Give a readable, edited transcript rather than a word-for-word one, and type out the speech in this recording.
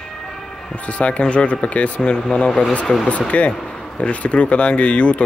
Užsisakėm, žodžiu, pakeisim ir manau, kad viskas bus ok. Ir iš tikrųjų, kadangi jų